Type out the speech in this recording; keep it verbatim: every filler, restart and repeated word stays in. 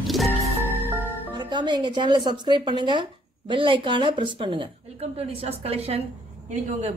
மறக்காம எங்க சேனலை சப்ஸ்கிரைப் பண்ணுங்க, பெல் ஐக்கானை பிரஸ் பண்ணுங்க. Welcome to Nisha's collection. இன்னைக்கு உங்க